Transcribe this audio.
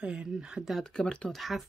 Haddaad gabartood xaas.